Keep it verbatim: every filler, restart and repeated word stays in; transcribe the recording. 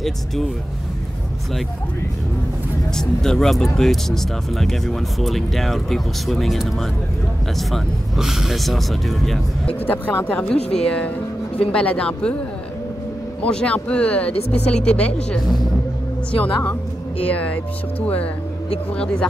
It's Douvres. It's like it's the rubber boots and stuff, and like everyone falling down, people swimming in the mud. That's fun. That's also Douvres, yeah. Écoute, après l'interview, je vais, euh, je vais me balader un peu, euh, manger un peu euh, des spécialités belges, s'il y en a, hein, et, euh, et puis surtout euh, découvrir des artistes.